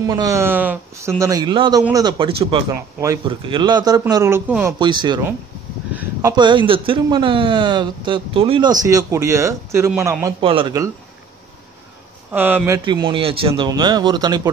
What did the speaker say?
திருமண சிந்தனை இல்லாதவங்களும் இதை படித்து பார்க்கலாம், வாய்ப்பு இருக்குது. எல்லா தரப்பினர்களுக்கும் போய் சேரும். அப்போ இந்த திருமணத்தை தொழிலாக செய்யக்கூடிய திருமண அமைப்பாளர்கள், மேட்ரிமோனியை சேர்ந்தவங்க, ஒரு தனிப்பட்ட